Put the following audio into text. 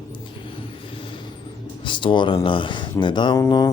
Створена недавно.